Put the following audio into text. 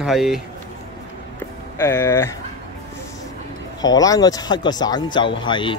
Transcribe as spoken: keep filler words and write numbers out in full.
係誒荷蘭嗰七個省就係。